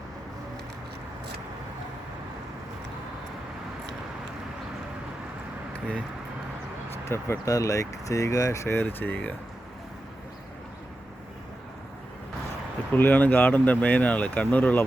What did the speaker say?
Okay, ഇഷ്ടപ്പെട്ടാൽ like ചെയ്യുക, share ചെയ്യുക. ഈ പുള്ളിയാണ് ഗാർഡന്റെ മെയിൻ ആൾ, കണ്ണൂരുള്ള.